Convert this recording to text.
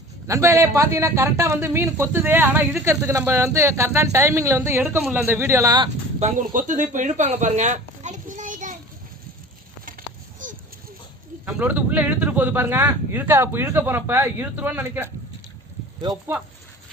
நண்பர்களே பாத்தீங்கன்னா கரெக்டா வந்து மீன் கொத்துது. ஆனா இழுக்கிறதுக்கு நம்ம வந்து கரெக்டான டைமிங்ல வந்து எடுக்க முடியல அந்த வீடியோலாம். இப்ப அங்க ஒண்ணு கொத்துது, இப்ப இழுப்பாங்க பாருங்க. நம்மளோட உள்ள இழுத்துட்டு போகுது பாருங்க. இழுக்க போறப்ப இழுத்துருவான்னு நினைக்கிறேன். எப்பா.